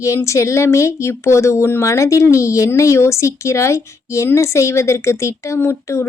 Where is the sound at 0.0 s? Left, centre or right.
Left.